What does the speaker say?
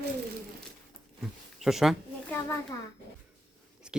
Що що? Яка вага?